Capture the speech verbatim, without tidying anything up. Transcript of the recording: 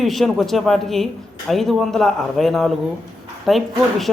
విషయానికి వచ్చేపాటికి ఐదు వందల అరవై నాలుగు, టైప్ ఫోర్ విషయం.